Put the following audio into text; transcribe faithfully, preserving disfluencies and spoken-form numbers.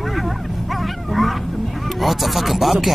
Oh, it's a fucking bobcat.